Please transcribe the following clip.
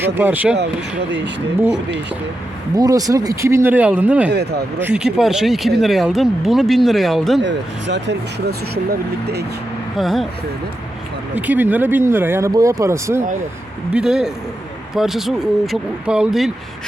Şu parça. Abi şura değişti. Şu değişti. Burasını 2000 liraya aldın, değil mi? Evet abi. Burası Şu iki 2000 lira. parçayı 2000 liraya aldın. Bunu 1000 liraya aldın. Evet. Zaten şurası şununla birlikte ek. Hı hı. Şöyle. 2000 lira, 1000 lira. Yani boya parası. Aynen. Bir de parçası çok pahalı değil.